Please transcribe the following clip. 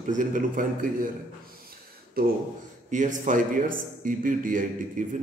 Present value find किया जा रहा है। तो years 5 years, EBIT given.